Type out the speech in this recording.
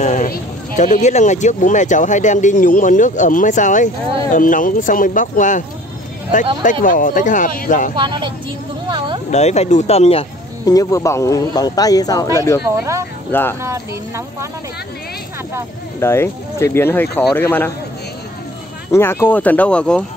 Cháu được biết là ngày trước bố mẹ cháu hay đem đi nhúng vào nước ấm hay sao ấy, ấm nóng xong mới bóc qua, tách vỏ, tách hạt. Dạ. Đấy, phải đủ tầm nhỉ. Hình như vừa bỏng tay hay sao là được. Dạ. Đến nóng quá nó lại hạt rồi. Đấy, chế biến hơi khó đấy các bạn ạ. Nhà cô ở tận đâu hả cô?